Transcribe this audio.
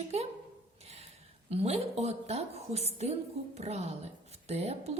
Ми отак хустинку прали в теплу.